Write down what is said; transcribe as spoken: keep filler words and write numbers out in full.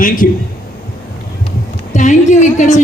Thank you. Thank you. ఇక్కడ.